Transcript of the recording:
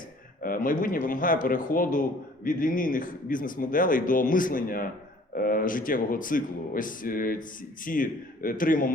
Майбутнє вимагає переходу від лінійних бізнес-моделей до мислення життєвого циклу. Ось ці три моменти.